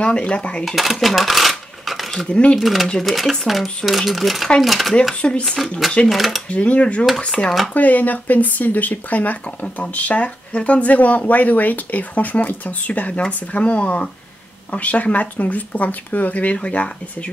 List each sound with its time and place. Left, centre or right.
0.0 s dishes: left
0.7 s speech: centre
2.2 s dishes: left
2.6 s speech: centre
5.2 s speech: centre
6.0 s speech: centre
6.5 s dishes: left
7.7 s speech: left
13.5 s dishes: left
14.7 s speech: left